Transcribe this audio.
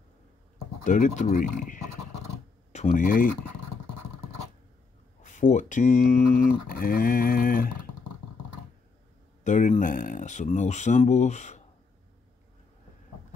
33, 28, 14, and 39. So no symbols.